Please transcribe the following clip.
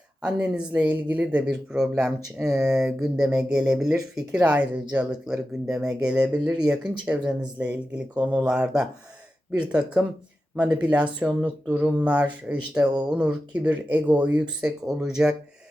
Annenizle ilgili de bir problem gündeme gelebilir. Fikir ayrıcalıkları gündeme gelebilir. Yakın çevrenizle ilgili konularda bir takım manipülasyonluk durumlar, işte o onur, kibir, ego yüksek olacak.